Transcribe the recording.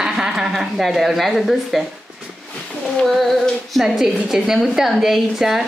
Da, dar urmează dulce. Da, ce ziceți? Ne mutăm de aici.